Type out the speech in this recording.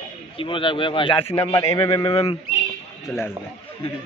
কি বলে যাবে ভাই? Jersey number MMMM চলে আসবে।